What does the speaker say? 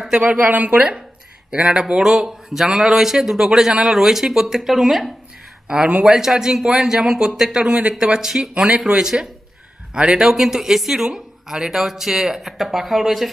রাখতে পারবে আরাম করে। এখানে একটা বড় জানালা রয়েছে, দুটো করে জানালা রয়েছেই প্রত্যেকটা রুমে। আর mobile charging point যেমন প্রত্যেকটা রুমে দেখতে পাচ্ছি অনেক রয়েছে। আর এটাও কিন্তু এসি রুম। আর এটা হচ্ছে একটা পাখাও রয়েছে।